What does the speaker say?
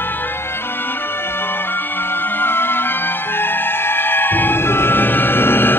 (no speech)